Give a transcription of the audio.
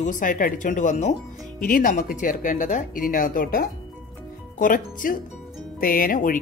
ജ്യൂസായിട്ട് അടിച്ചുകൊണ്ട് വന്നു. ഇനി നമുക്ക് ചേർക്കേണ്ടത് ഇതിന്റെ അകത്തോട്ട് കുറച്ച് തേന്.